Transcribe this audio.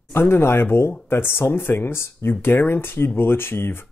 Undeniable that some things you guaranteed will achieve